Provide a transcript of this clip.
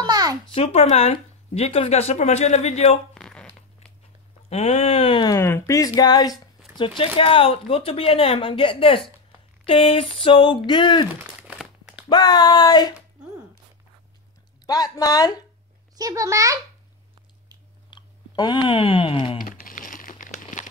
Superman. Jacob's got Superman. Show in the video. Peace, guys. So check it out. Go to B&M and get this. Tastes so good. Bye. Batman. Superman.